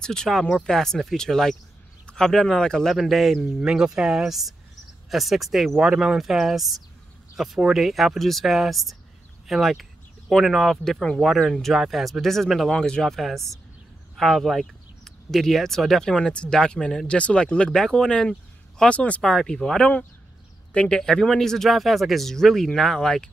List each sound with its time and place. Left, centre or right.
0.0 s speech: centre
3.0 s speech: centre
21.0 s speech: centre